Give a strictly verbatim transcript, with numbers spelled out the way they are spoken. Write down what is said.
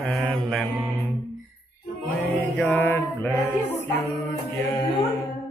Alan. May God bless you, dear.